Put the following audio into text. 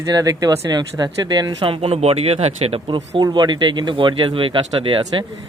যেটা দেখতে পাচ্ছেন এই অংশে থাকছে। দেন সম্পূর্ণ বডিতে থাকছে এটা, পুরো ফুল বডিটাই কিন্তু গর্জিয়াস ভাবে কাজটা দেওয়া আছে।